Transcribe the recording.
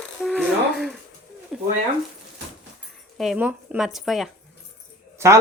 You know who I am? ఏమో, మర్చిపోయా. చాలా.